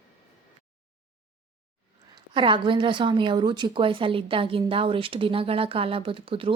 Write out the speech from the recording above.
ರಾಘವೇಂದ್ರ ಸ್ವಾಮಿಯವರು ಚಿಕ್ಕ ವಯಸ್ಸಲ್ಲಿದ್ದಾಗಿಂದ ಅವರೆಷ್ಟು ದಿನಗಳ ಕಾಲ ಬದುಕಿದ್ರು.